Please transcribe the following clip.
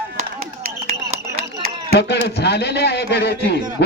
पकड झालेली आहे गड्याची.